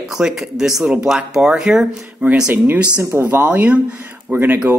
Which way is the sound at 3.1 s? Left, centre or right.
Right.